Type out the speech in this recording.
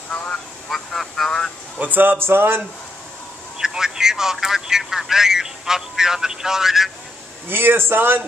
Fellas? What's up, fellas? What's up, son? It's your boy Timo coming to you from Vegas. Supposed to be on this television. Yeah, son.